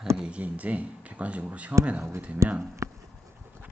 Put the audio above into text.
만약에 이게 이제 객관식으로 시험에 나오게 되면.